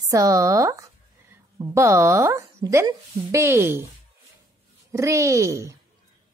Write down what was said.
S, B, then be, re.